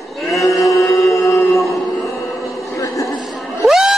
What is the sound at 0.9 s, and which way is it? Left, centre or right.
Music, left.